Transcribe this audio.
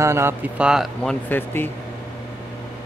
Optiphot 150.